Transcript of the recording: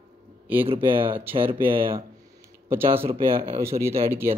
1 रुपया आया, 6 रुपया आया, 50 रुपया, सॉरी ये तो ऐड किया।